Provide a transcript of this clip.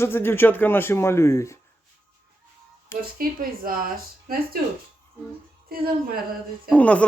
Що це дівчатка наші малюють? Морський пейзаж. Настюш, ти завмерла, дитя. Ну, у нас.